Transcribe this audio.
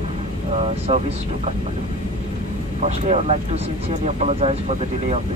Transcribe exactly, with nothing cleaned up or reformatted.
uh, service to Kathmandu. Firstly, I would like to sincerely apologize for the delay of the